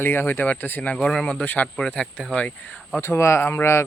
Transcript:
হইতে পারতেছি না, গরমের মধ্যে শার্ট পরে থাকতে হয়, অথবা আমরা।